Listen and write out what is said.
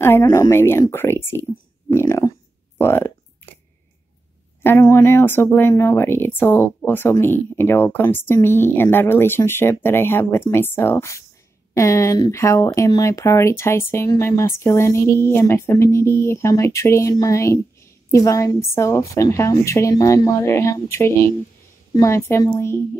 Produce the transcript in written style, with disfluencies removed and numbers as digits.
I don't know, maybe I'm crazy, you know, but I don't want to also blame nobody. It's all also me. It all comes to me and that relationship that I have with myself and how am I prioritizing my masculinity and my femininity, how am I treating my divine self and how I'm treating my mother, how I'm treating my family.